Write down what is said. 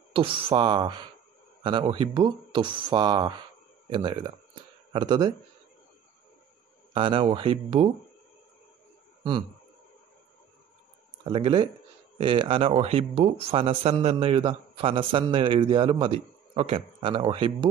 തുഫാഹ്. അന ഉഹിബ്ബു തുഫാഹ് എന്ന് എഴുതാം. അടുത്തത് അന ഉഹിബ്ബു അല്ലെങ്കിൽ അന ഒഹിബ്ബു ഫനസൻ എന്ന് എഴുതാം. ഫനസൻ എന്ന് എഴുതിയാലും മതി. ഓക്കെ, അന ഒഹിബ്ബു.